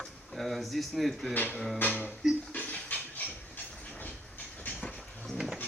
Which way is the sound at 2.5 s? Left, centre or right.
Left.